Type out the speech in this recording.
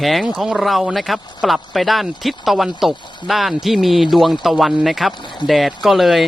ผงของเรานะครับ ปรับไปด้านทิศตะวันตกด้านที่มีดวงตะวันนะครับ แดดก็เลย